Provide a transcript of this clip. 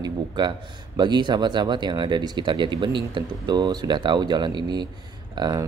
Dibuka. Bagi sahabat-sahabat yang ada di sekitar Jatibening tentu sudah tahu jalan ini.